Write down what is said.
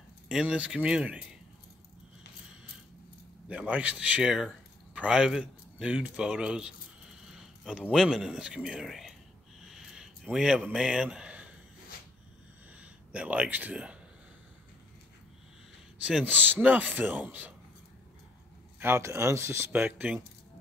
In this community that likes to share private nude photos of the women in this community. And we have a man that likes to send snuff films out to unsuspecting.